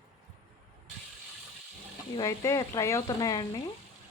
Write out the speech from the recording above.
ఇవైతే ఫ్రై అవుతున్నాయండి.